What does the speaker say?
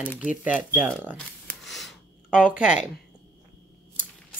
To get that done. Okay.